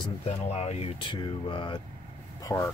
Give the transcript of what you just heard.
Then allow you to park.